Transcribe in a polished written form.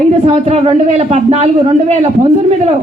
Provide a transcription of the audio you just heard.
5 సంవత్సరాలు 2014, 2019లో.